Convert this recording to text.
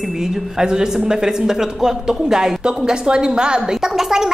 Vídeo. Mas hoje é segunda-feira, segunda-feira eu tô com gás. Tô com gás, tô animada. Tô com gás, tô animada.